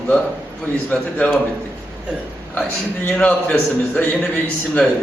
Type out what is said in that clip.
Bu hizmeti devam ettik. Evet. Ha, şimdi yeni adresimizde yeni bir isimle.